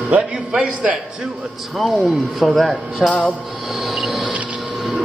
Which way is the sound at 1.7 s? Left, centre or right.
Centre.